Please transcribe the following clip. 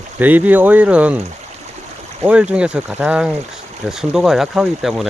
베이비 오일은 오일 중에서 가장 순도가 약하기 때문에.